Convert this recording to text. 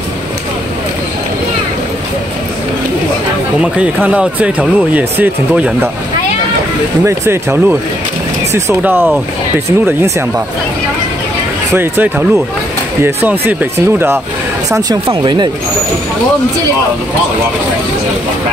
我们可以看到这一条路也是挺多人的，因为这一条路是受到北京路的影响吧，所以这一条路也算是北京路的商圈范围内。